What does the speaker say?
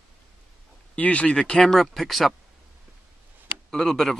Usually the camera picks up a little bit of